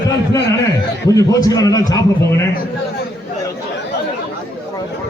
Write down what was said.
கொஞ்சம் கோச்சுக்கலாம், நல்லா சாப்பிட போங்கண்ணே.